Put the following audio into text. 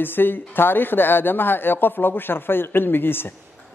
Taariikhda aadamaha ee qof lagu sharfay cilmigiisa.